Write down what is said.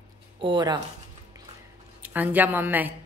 Ora andiamo a mettere.